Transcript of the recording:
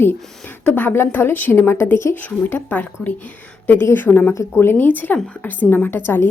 তো ভাবলাম তাহলে সিনেমাটা দেখে সময়টা পার করি। তো এদিকে সোনামাকে কোলে নিয়েছিলাম আর সিনেমাটা চালিয়ে।